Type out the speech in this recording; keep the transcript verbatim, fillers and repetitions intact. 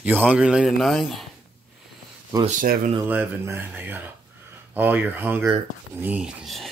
You hungry late at night? Go to seven eleven, man. They got all your hunger needs.